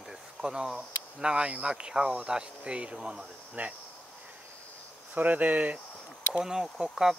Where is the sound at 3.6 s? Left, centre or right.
Right.